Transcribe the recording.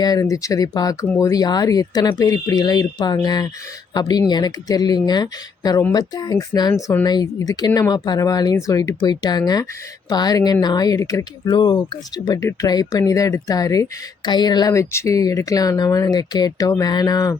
இருந்துச்சு. அதை பார்க்கும்போது யார் எத்தனை பேர் இப்படியெல்லாம் இருப்பாங்க அப்படின்னு எனக்கு தெரியலிங்க. நான் ரொம்ப தேங்க்ஸ்ண்ணான்னு சொன்னேன். இதுக்கு என்னம்மா பரவாயில்லைன்னு சொல்லிட்டு போயிட்டாங்க. பாருங்கள், நாய் எடுக்கிறதுக்கு எவ்வளோ கஷ்டப்பட்டு ட்ரை பண்ணி தான் எடுத்தார். கயிறெல்லாம் வச்சு எடுக்கலான்னாமா நாங்கள் கேட்டோம், வேணாம்.